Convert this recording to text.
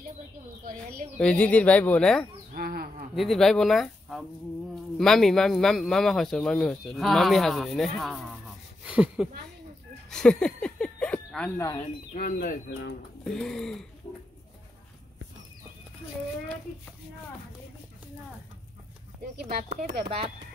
ওই দিদির ভাই বোন, হ্যাঁ দিদির ভাই বোন না, মামি মামি মামা হসুর, মামি হসুর, মামি হাজুরি না। তুমি কি বাপ খাইবে? বাপ।